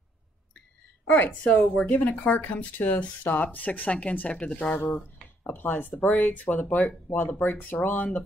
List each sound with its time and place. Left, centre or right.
1.4 s speech: left
4.9 s speech: left